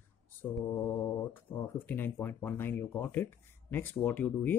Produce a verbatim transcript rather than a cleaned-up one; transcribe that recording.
So uh, fifty-nine point one nine you got it. Next what you do is